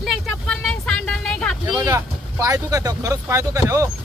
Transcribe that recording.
नाही, चप्पल नाही, सँडल नाही घातली. हे बघा, पाय दुखत आहे, खरंच पाय दुखत आहे हो.